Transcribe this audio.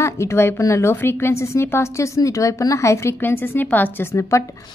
ఇటువైపున్న లో ఫ్రీక్వెన్సీస్ని పాస్ చేస్తుంది, ఇటువైపున్న high ఫ్రీక్వెన్సీస్ని pass చేస్తుంది. బట్